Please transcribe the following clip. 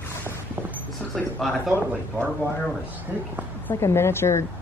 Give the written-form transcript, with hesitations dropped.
This looks like, I thought it was like barbed wire on a stick. It's like a miniature.